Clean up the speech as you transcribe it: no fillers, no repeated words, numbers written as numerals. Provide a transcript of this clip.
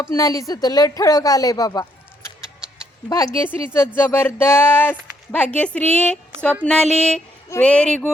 स्वप्नालीचं तर लय ठळक आलंय बाबा. भाग्यश्रीचं जबरदस्त. Bhagyashree, Swapnali, very good.